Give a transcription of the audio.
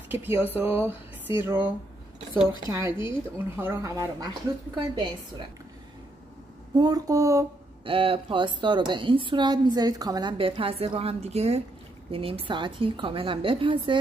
که پیاز و سیر رو سرخ کردید، اونها رو همه رو مخلوط می‌کنید به این صورت. مرغ و پاستا رو به این صورت می‌ذارید کاملا بپزه با هم دیگه، یه نیم ساعتی کاملا بپزه.